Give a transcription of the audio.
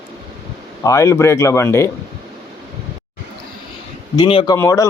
Oil బ్రేక్ల బండి. దీని యొక్క మోడల్.